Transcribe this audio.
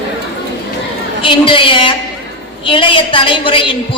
இன்றைய இளைய தலைமுறையின்.